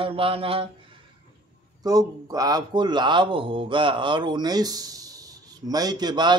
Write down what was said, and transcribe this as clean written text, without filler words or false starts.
मेहरबान है, तो आपको लाभ होगा। और 19 मई के बाद।